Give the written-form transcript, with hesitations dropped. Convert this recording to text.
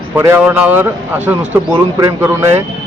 पर्यावरणावर असं नुसतं बोलून प्रेम करू नये.